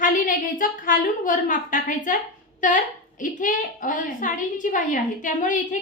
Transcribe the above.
खाली नाही घ्यायचं, खालून वर माप टाकायचं. तर इथे साडीची बाही आहे, त्यामुळे इथे.